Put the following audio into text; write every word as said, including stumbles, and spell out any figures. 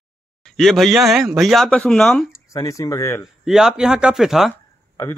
ये भैया हैं। भैया आपका शुभ नाम? सनी सिंह बघेल। ये आपके यहाँ कब से था? अभी।